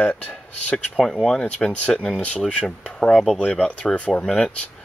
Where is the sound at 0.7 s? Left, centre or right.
Centre.